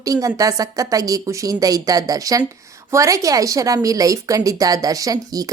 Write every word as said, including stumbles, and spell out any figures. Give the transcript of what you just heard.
ಅಂತ ಸಖತ್ತಾಗಿ ಖುಷಿಯಿಂದ ಇದ್ದ ದರ್ಶನ್, ಹೊರಗೆ ಐಷಾರಾಮಿ ಲೈಫ್ ಕಂಡಿದ್ದ ದರ್ಶನ್ ಈಗ.